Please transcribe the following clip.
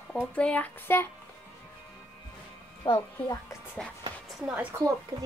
Hope they accept. Well, he accepts. It's not his club because